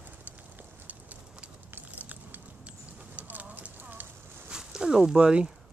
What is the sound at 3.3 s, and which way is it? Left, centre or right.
Clip-clop, right.